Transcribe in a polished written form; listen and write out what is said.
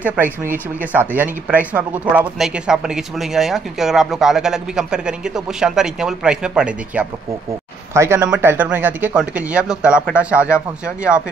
Price में negotiable के साथ है, यानी कि प्राइस में आप लोग को थोड़ा बहुत नई के साथ निगोशिएबल हो जाएगा, क्योंकि अगर आप लोग अलग अलग भी कंपेयर करेंगे तो वो शानदार रीजनेबल प्राइस में पड़े। देखिए आप लोग को भाई का नंबर टाइटल में रहेगा। देखिए कॉन्टेक्ट के लिए आप लोग तालाब कटा शाहजहां फंक्शन या फिर।